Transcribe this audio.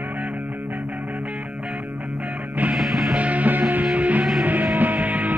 (no speech)